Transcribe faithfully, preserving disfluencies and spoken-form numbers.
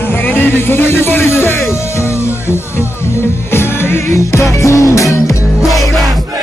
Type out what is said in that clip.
Everybody say.